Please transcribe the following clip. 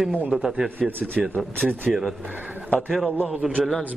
Mundet atëherë të jetë si tjetër, si tjerët? Atëherë Allahu Dhul Xhelal.